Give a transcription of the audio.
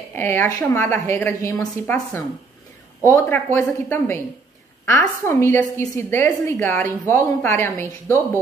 É a chamada regra de emancipação. Outra coisa que também, as famílias que se desligarem voluntariamente do